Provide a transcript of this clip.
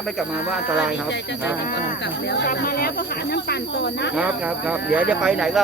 ไม่กลับมาว่าอันตรายครับ กลับมาแล้วก็หาน้ำปั่นต่อนะ ครับครับครับเดี๋ยวจะไปไหนก็